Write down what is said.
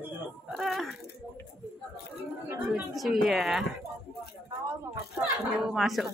Lucu ya. Oh, masuk.